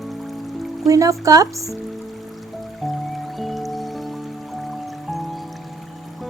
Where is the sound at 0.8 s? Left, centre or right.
Right.